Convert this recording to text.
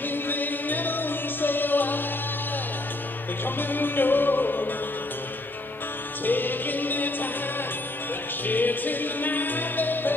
They never say why. They come and go, taking their time like ships in the night.